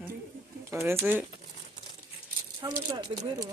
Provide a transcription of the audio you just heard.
So that's it. How much are the glitter?